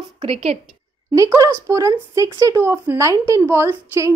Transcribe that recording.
Cricket. Nicholas Pooran 62 off 19 balls.